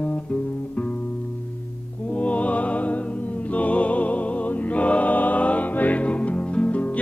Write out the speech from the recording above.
Cuando navego.